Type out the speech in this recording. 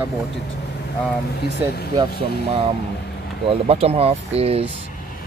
About it. He said we have some, well, the bottom half is